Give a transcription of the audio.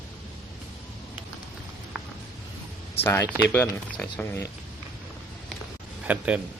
สายเคเบิลใส่ช่องนี้ paddle.